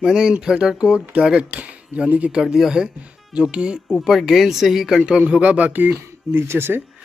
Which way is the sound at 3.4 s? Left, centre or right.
Right.